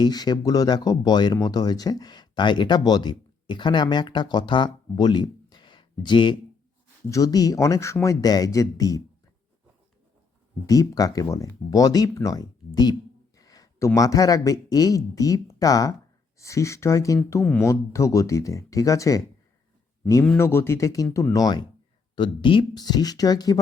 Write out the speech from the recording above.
এই শেপগুলো দেখো বয়ের মতো হয়েছে, তাই এটা বদ্বীপ। এখানে আমি একটা কথা বলি যে যদি অনেক সময় দেয় যে দ্বীপ, দ্বীপ কাকে বলে? বদ্বীপ নয়, দ্বীপ। তো মাথায় রাখবে এই দ্বীপটা সৃষ্টি হয় কিন্তু মধ্য গতিতে, ঠিক আছে, নিম্ন গতিতে কিন্তু নয়। তো দ্বীপ সৃষ্টি হয় কীভাবে?